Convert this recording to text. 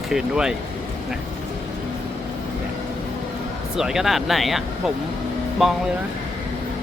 คืนด้วยนะ เนี่ย สวยขนาดไหนอ่ะ ผม มองเลยนะ